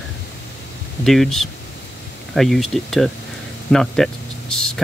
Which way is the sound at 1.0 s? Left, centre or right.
Centre.